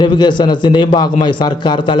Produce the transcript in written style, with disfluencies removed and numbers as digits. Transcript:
വികസനത്തിന്റെയും ഭാഗമായി സർക്കാർ തല.